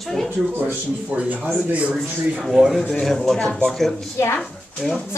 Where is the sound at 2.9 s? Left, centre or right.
Centre.